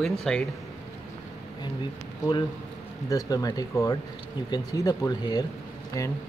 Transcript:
Inside and we pull the spermatic cord. You can see the pull here, and